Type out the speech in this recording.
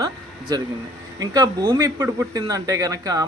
జరిగింది. ఇంకా భూమి ఎప్పుడు పుట్టిందంటే కనుక